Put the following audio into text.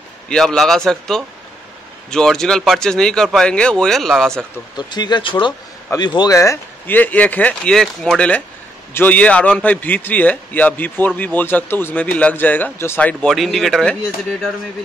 ये आप लगा सकते हो। जो ओरिजिनल परचेज नहीं कर पाएंगे वो ये लगा सकते हो। तो ठीक है, छोड़ो, अभी हो गया है। ये एक है, ये एक मॉडल है जो ये R15 V3 है या V4 भी बोल सकते हो, उसमें भी लग जाएगा। जो side body indicator है। रेडर में भी।